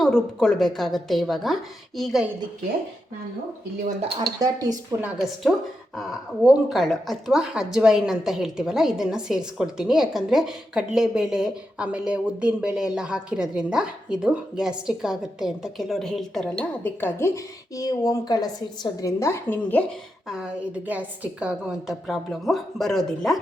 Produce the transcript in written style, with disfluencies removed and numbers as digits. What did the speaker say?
ರುಬ್ಕೊಳ್ಬೇಕಾಗತ್ತೆ ಇವಾಗ. ಈಗ ಇದಕ್ಕೆ ನಾನು ಇಲ್ಲಿ ಒಂದು ಅರ್ಧ ಟೀ ಸ್ಪೂನ್ ಆಗಷ್ಟು ಓಂಕಾಳು ಅಥವಾ ಅಜ್ವೈನ್ ಅಂತ ಹೇಳ್ತೀವಲ್ಲ, ಇದನ್ನು ಸೇರಿಸ್ಕೊಳ್ತೀನಿ. ಯಾಕಂದರೆ ಕಡಲೆಬೇಳೆ ಆಮೇಲೆ ಉದ್ದಿನಬೇಳೆ ಎಲ್ಲ ಹಾಕಿರೋದ್ರಿಂದ ಇದು ಗ್ಯಾಸ್ಟ್ರಿಕ್ ಆಗುತ್ತೆ ಅಂತ ಕೆಲವರು ಹೇಳ್ತಾರಲ್ಲ, ಅದಕ್ಕಾಗಿ ಈ ಓಂಕಾಳು ಸೇರಿಸೋದ್ರಿಂದ ನಿಮಗೆ ಇದು ಗ್ಯಾಸ್ಟ್ರಿಕ್ ಆಗುವಂಥ ಪ್ರಾಬ್ಲಮ್ಮು ಬರೋದಿಲ್ಲ.